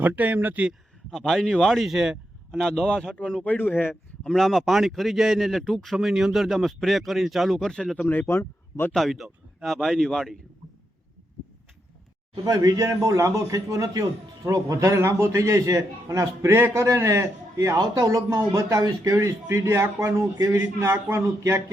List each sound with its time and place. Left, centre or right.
0.0 s a man's voice: right
1.1 s speech: centre
2.6 s a man's voice: centre
3.4 s speech: left
4.4 s speech: centre
8.0 s speech: left
8.9 s speech: centre
12.5 s speech: right
12.9 s a man's voice: right
18.8 s speech: right
19.2 s a sound: right